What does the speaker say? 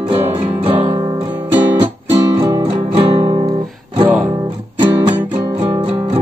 Down, down, down.